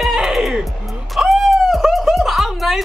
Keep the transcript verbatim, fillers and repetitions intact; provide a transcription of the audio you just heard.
Oh, I'm nice.